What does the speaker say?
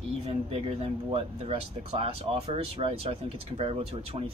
Even bigger than what the rest of the class offers, right? So I think it's comparable to a